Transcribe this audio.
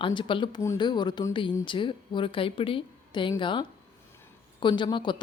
5 பல்லு பூண்டு, ஒரு துண்டு இஞ்சி, ஒரு கைப்பிடி தேங்காய், கொஞ்சமாக.